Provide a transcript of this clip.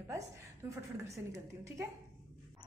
बस तो मैं फटाफट घर से निकलती हूँ, ठीक है।